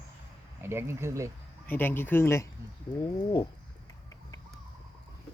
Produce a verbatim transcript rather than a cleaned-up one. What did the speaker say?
ไอแดงยิ่งครึ่งเลย ให้แดงกี่ครึ่งเลย โอ้